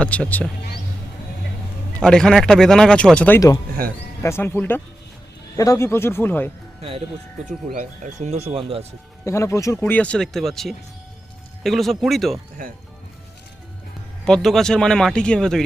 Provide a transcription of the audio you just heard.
আচ্ছা আচ্ছা। আর এখানে একটা বেদানা গাছও আছে, তাই তো? হ্যাঁ। প্যাশন ফুলটা, এটাও কি প্রচুর ফুল হয়? হ্যাঁ, এটা প্রচুর ফুল হয় আর সুন্দর সুগন্ধ আছে। এখানে প্রচুর কুড়ি আসছে দেখতে পাচ্ছি। এগুলো সব কুড়ি তো? হ্যাঁ। পদ্ম গাছের মানে মাটি কীভাবে তৈরি?